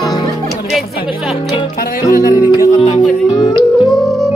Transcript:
Parang ngayon ko na narinig yung kanta niya.